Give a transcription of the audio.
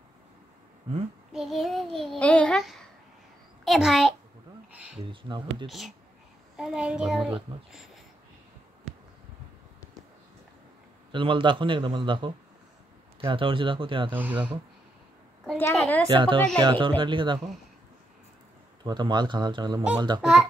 हं? दीदी. ए हा. ए भाई. कुठं? दीदीचे नाव कोणते तू? बदमाश बदमाश. चल, मला दाखव ना एकदा, मला दाखव. त्या हातावरची दाखव, त्या हातावरची दाखव. त्या हातावर त्या हातावर काढली का दाखव. तू आता माल खाणार चांगलं, मम्माला दाखव.